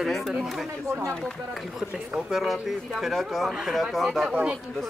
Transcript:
Օպերատիվ, քրեական, քրեական դատա։